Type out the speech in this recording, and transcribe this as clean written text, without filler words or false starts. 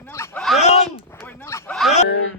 หนึ่ง